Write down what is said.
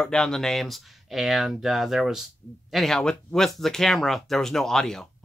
Down the names, and there was, anyhow, with the camera, there was no audio.